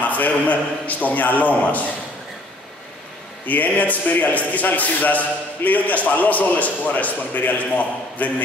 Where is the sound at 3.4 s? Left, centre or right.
Left.